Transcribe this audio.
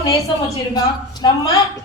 நேசம் வச்சிருக்கான். நம்ம.